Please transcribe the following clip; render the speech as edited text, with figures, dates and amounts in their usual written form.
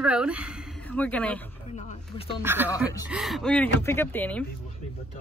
Road. We're gonna. We're not. We're still in the garage. We're gonna go pick up Danny.